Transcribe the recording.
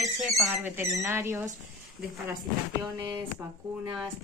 Leche, pagar veterinarios, desparasitaciones, vacunas.